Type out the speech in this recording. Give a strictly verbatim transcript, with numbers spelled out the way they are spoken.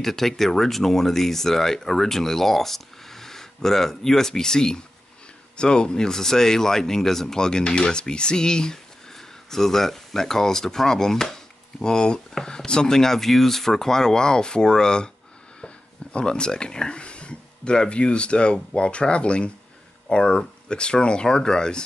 To take the original one of these that I originally lost, but uh, U S B C. So, needless to say, Lightning doesn't plug into U S B C, so that, that caused a problem. Well, something I've used for quite a while for, uh, hold on a second here, that I've used uh, while traveling are external hard drives.